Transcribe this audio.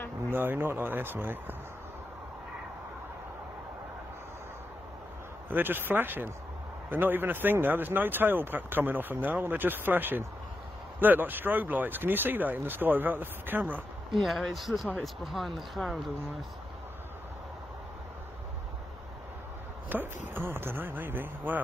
No, not like this, mate. They're just flashing. They're not even a thing now. There's no tail coming off them now. They're just flashing. Look, like strobe lights. Can you see that in the sky without the camera? Yeah, it looks like it's behind the cloud almost. Don't think, oh, I don't know, maybe. Wow.